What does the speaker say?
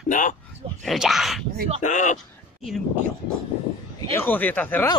No. No. Tiene un kiosco. El kiosco sí está cerrado.